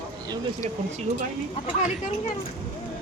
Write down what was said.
एवढं खुर्ची घेऊ काय मी? आता खाली करून घ्या ना.